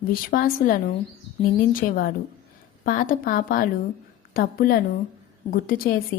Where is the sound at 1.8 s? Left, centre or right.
Left.